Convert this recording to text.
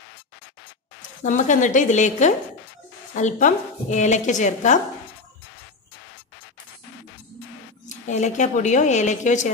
നമുക്കെന്നിട്ട് ഇതിലേക്ക് അല്പം ഏലക്ക ചേർക്കാം. ഏലക്ക പൊടിയോ ഏലക്കയോ.